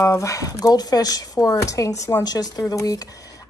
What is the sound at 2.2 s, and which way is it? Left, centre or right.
Speech, left.